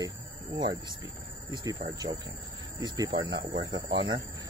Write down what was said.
Who are these people? These people are joking. These people are not worth of honor.